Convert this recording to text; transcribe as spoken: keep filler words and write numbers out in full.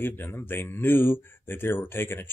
In them. They knew that they were taking a